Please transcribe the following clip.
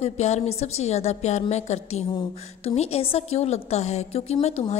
के प्यार में सबसे ज़्यादा प्यार मैं करती हूँ। तुम्हें ऐसा क्यों लगता है? क्योंकि मैं तुम्हारे।